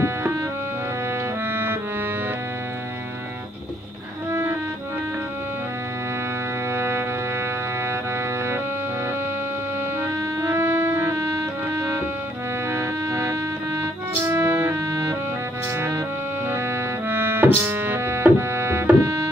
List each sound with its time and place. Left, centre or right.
1.5 s music: right
4.3 s music: right
6.7 s music: right
10.4 s music: right
17.1 s music: right
18.9 s tabla: right